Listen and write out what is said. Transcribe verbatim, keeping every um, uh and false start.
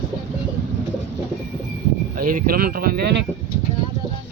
ಐದು ಕಿಲೋಮೀಟ್ರ್ ಬಂದೇವನಿ.